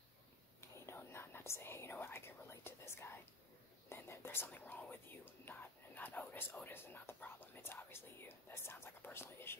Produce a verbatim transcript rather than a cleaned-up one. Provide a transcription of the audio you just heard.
You know, not, not to say, hey, you know what, I can relate to this guy. Then there, there's something wrong with you. Not, not Otis. Otis is not the problem. It's obviously you. That sounds like a personal issue.